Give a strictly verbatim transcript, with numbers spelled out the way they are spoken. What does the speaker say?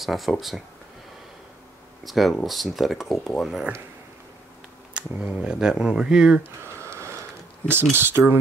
It's not focusing. It's got a little synthetic opal in there. We'll add that one over here. Get some sterling.